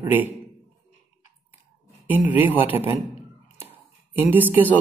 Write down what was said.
Ray. In ray, what happened? In this case